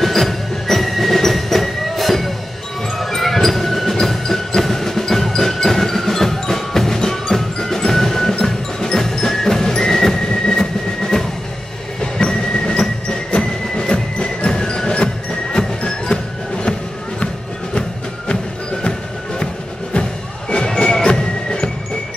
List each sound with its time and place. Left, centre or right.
0.0 s music: centre
12.3 s train: left
14.5 s music: centre
18.3 s music: left